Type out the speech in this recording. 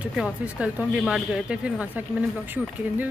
चुके ऑफिस, कल तो हम वीमार्ट गए थे, फिर वहाँ से आके मैंने ब्लॉग शूट किया नहीं।